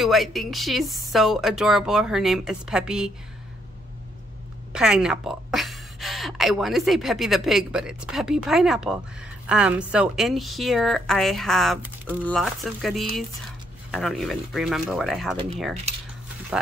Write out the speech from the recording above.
I think she's so adorable. Her name is Peppy Pineapple. I want to say Peppy the Pig, but it's Peppy Pineapple. So in here I have lots of goodies. I don't even remember what I have in here, but